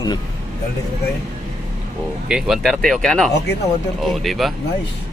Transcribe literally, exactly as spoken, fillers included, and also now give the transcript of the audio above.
No. Dali na kayo. Okay, one thirty, okay na no? Okay na, one thirty. Oh, di ba? Nice.